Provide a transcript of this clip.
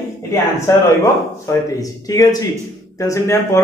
ଏଠି ଆନ୍ସର ରହିବ 123। ଠିକ ଅଛି, ତାହେଲେ ସେମିତି ଆମେ।